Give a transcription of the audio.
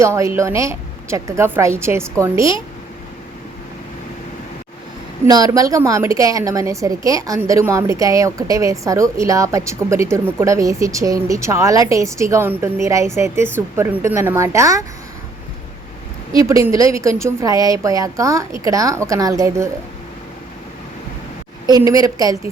ఆయిల్లోనే చక్కగా ఫ్రై చేసుకోండి. నార్మల్గా మామిడికాయ అన్నం అనేసరికి అందరూ మామిడికాయ ఒక్కటే వేస్తారు. ఇలా పచ్చి కొబ్బరి తురుము కూడా వేసి చేయండి, చాలా టేస్టీగా ఉంటుంది. రైస్ అయితే సూపర్ ఉంటుందన్నమాట. ఇప్పుడు ఇందులో ఇవి కొంచెం ఫ్రై అయిపోయాక ఇక్కడ ఒక 4-5 ఎండుమిరపకాయలు.